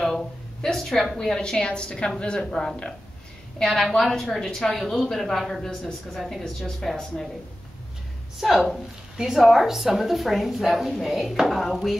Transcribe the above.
So this trip, we had a chance to come visit Braunda. And I wanted her to tell you a little bit about her business because I think it's just fascinating. So these are some of the frames that we make. We